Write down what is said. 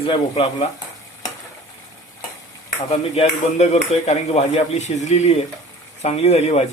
शिजलाय भोपळा आपला. आता मी गॅस बंद करतोय, कारण की भाजी आपली शिजलेली आहे, चांगली झाली भाजी.